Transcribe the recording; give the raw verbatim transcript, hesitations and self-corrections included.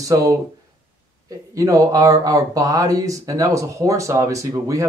So, you know, our, our bodies, and that was a horse, obviously, but we have